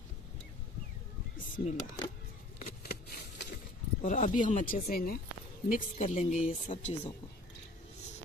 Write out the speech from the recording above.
बिस्मिल्लाह। और अभी हम अच्छे से इन्हें मिक्स कर लेंगे ये सब चीज़ों को।